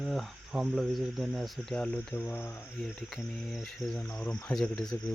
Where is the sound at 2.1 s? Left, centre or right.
Left.